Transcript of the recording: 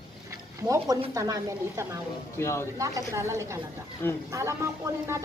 Mɔgɔ kɔni tana mɛn de, i tana wolo. N'a ka kɛra Ala le k'a la da. Ala ma ko ni na.